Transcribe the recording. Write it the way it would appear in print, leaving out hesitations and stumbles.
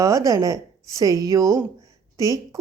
செய்யோம்.